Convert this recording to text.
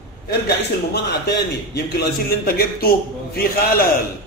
ارجع قيس الممانعة تاني، يمكن ال IC اللي انت جبته فيه خلل.